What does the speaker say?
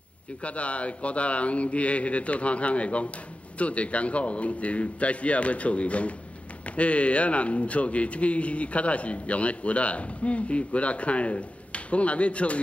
像较早古早人伫彼个做摊空的讲，做一个艰苦，讲就早时仔欲出去讲，嘿，啊若毋出去，这个较早是用的骨仔，去骨仔开的，讲若欲出去。